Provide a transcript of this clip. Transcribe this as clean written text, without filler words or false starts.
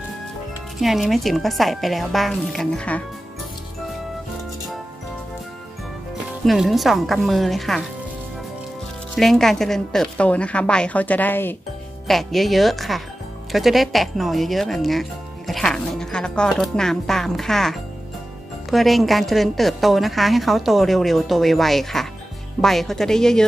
งานนี้แม่จิ๋มก็ใส่ไปแล้วบ้างเหมือนกันนะคะ 1-2 กำมือเลยค่ะ เร่งการเจริญเติบโตนะคะใบเขาจะได้แตกเยอะๆค่ะเขาจะได้แตกหน่อเยอะๆแบบนี้ในกระถางเลยนะคะแล้วก็รดน้ำตามค่ะ เพื่อเร่งการเจริญเติบโตนะคะให้เขาโตเร็วๆโตไวๆค่ะ ใบเขาจะได้เย